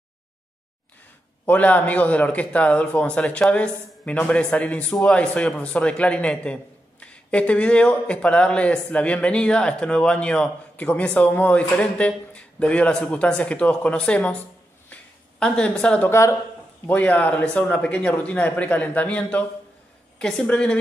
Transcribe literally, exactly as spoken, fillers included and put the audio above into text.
Hola amigos de la Orquesta Adolfo Gonzales Chaves, mi nombre es Ariel Insúa y soy el profesor de clarinete. Este video es para darles la bienvenida a este nuevo año que comienza de un modo diferente debido a las circunstancias que todos conocemos. Antes de empezar a tocar voy a realizar una pequeña rutina de precalentamiento que siempre viene bien.